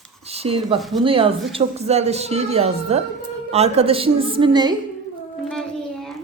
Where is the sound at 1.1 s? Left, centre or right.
Centre.